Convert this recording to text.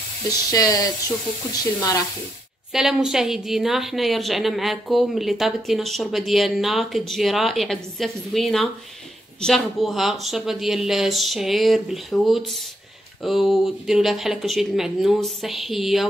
باش تشوفوا كلشي المراحل. سلام مشاهدينا، حنايا رجعنا معكم اللي طابت لينا الشوربة ديالنا، كتجي رائعة بزاف زوينة، جربوها. الشوربة ديال الشعير بالحوت، وديروا لها بحال هكا شوية المعدنوس، صحية.